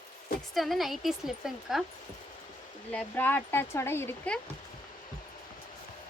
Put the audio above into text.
Next வந்து nightie ஸ்லிப்புங்கக்கா. இதில் ப்ரா அட்டாச்சோட இருக்குது.